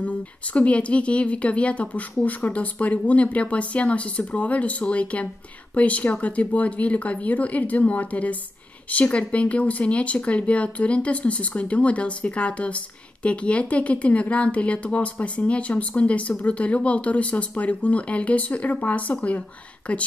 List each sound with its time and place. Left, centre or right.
0.0 s speech: left